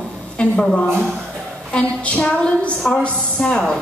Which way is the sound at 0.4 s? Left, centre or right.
Left.